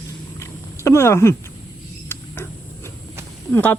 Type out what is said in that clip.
Tama na.